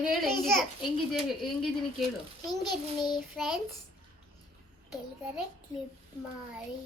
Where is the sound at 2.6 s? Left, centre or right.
Centre.